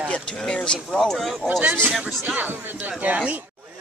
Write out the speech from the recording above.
Get two pairs of rower oars. Well, we.